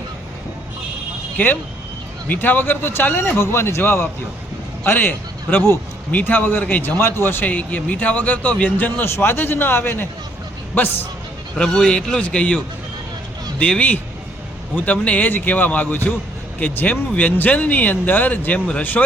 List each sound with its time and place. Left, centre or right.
1.4 s a man's voice: left
7.4 s speech: left
9.0 s a man's voice: left
11.5 s a man's voice: centre; by 19.0 s left